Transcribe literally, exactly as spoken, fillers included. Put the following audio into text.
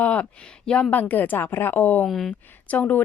บ ย่อมบังเกิดจากพระองค์ จงดู